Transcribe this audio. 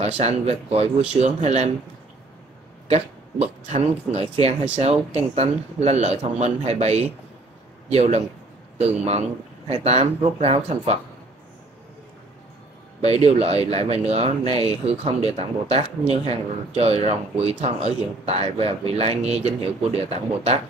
Sanh về cõi vui sướng. 25. Các bậc thánh ngợi khen. 26. Căn tánh lanh lợi thông minh. 27. Giàu lòng từ mẫn. 28. Rốt ráo thành Phật. 7 điều lợi lại vài nữa này hư không Địa Tạng Bồ Tát, như hàng trời rồng quỷ thần ở hiện tại và vị lai nghe danh hiệu của Địa Tạng Bồ Tát.